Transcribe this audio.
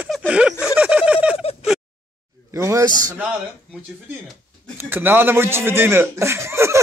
Jongens. Genade moet je verdienen. Genade moet je verdienen.